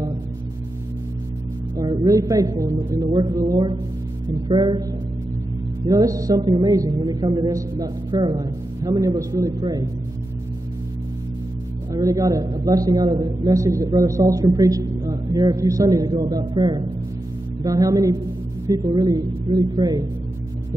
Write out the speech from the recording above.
Are really faithful in the work of the Lord, in prayers. You know, this is something amazing when we come to this about the prayer life. How many of us really pray? I really got a blessing out of the message that Brother Salstrom preached here a few Sundays ago about prayer, about how many people really, really pray.